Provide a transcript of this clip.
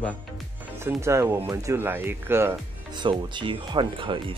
吧。现在我们就来一个手机换壳仪。